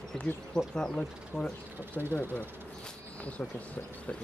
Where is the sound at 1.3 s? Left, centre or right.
Centre.